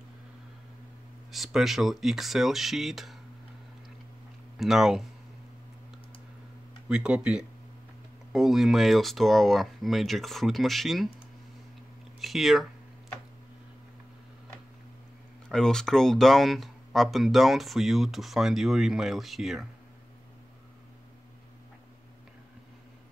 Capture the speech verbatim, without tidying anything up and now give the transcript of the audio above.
Special Excel sheet. Now we copy all emails to our Magic Fruit Machine. Here I will scroll down, up and down for you to find your email here.